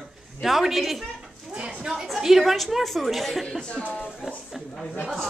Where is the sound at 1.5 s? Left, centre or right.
Centre.